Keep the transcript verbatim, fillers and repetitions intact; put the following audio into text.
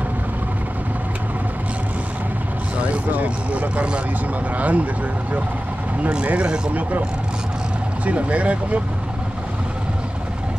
Creo que se comió una carnadísima grande, se desgració. Una negra se comió, creo. Sí, la negra se comió.